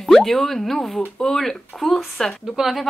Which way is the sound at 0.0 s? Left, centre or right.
Centre.